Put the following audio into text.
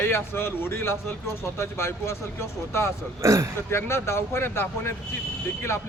आई असेल, वडील असेल किंवा स्वतःची बायको असेल किंवा स्वतः असेल, तर त्यांना दवाखान्यात दाखवण्याची देखील आपली.